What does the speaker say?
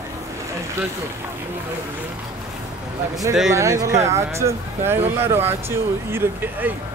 Hey, Draco, you know what it is. Like a nigga, like, I ain't gonna lie, I ain't gonna lie though, I chill with E to get 8.